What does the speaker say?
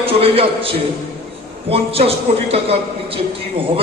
চলে যাচ্ছে, 50 কোটি টাকার নিচে টিম হবে।